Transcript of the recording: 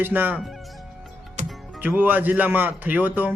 દેશના ઝાબુઆ જિલ્લામાં થયો હતો.